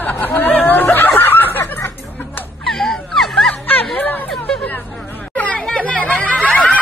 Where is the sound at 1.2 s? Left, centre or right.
Left.